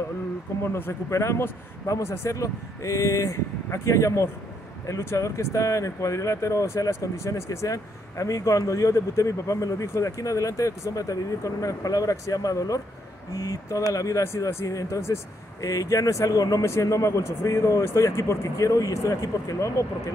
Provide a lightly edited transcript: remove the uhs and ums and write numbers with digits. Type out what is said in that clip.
cómo nos recuperamos, vamos a hacerlo. Aquí hay amor. El luchador que está en el cuadrilátero, sea las condiciones que sean. A mí cuando yo debuté, mi papá me lo dijo, de aquí en adelante acostúmbrate a vivir con una palabra que se llama dolor, y toda la vida ha sido así. Entonces ya no es algo, no me siento, no me hago el sufrido, estoy aquí porque quiero y estoy aquí porque lo amo, porque